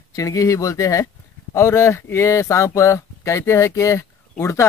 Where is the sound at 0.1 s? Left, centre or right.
Left.